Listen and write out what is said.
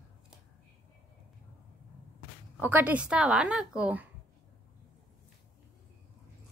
ఒకటి ఇస్తావా నాకు?